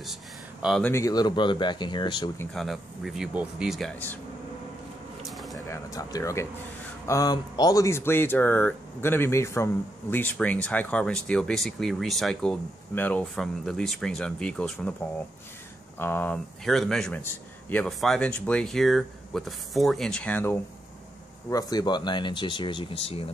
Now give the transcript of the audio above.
Let me get little brother back in here so we can kind of review both of these guys. Put that guy on the top there. Okay. All of these blades are going to be made from leaf springs, high carbon steel, basically recycled metal from the leaf springs on vehicles from Nepal. Here are the measurements. You have a 5-inch blade here with a 4-inch handle, roughly about 9 inches here, as you can see.